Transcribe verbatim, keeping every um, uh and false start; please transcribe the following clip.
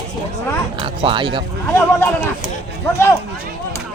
ขวาอีกครับ มาเร็วรถเร็วเลยนะรถเร็ว